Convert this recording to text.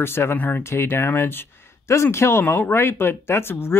700k damage. Doesn't kill him outright, but that's a